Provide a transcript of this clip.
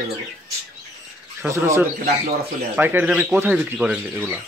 সচরাচর ডাকলে ওরা চলে আসবে। পাইকারি দামে কোথায় বিক্রি করেন এগুলা?